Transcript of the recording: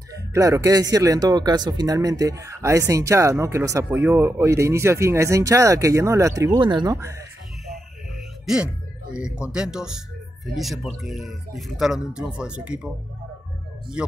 Claro, qué decirle en todo caso finalmente a esa hinchada, ¿no?, que los apoyó hoy de inicio a fin, a esa hinchada que llenó las tribunas, ¿no? Bien, contentos, felices porque disfrutaron de un triunfo de su equipo. Y yo